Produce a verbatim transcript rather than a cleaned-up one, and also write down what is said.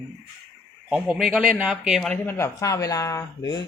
ของผมนี่ก็เล่นนะครับ เกมอะไรที่มันแบบฆ่าเวลาหรือ